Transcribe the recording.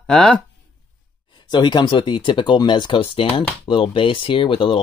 Huh? So he comes with the typical Mezco stand, little base here with a little